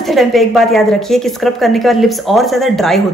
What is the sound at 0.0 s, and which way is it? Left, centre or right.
Speech, centre.